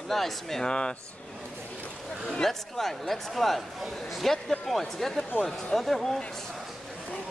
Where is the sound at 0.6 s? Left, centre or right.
Left.